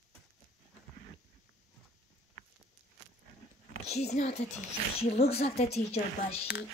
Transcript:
She's not the teacher. She looks like the teacher, but she